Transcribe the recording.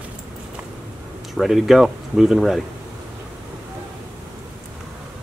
It's ready to go. It's moving ready.